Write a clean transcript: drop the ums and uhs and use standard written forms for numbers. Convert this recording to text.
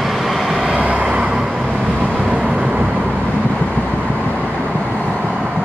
(no speech)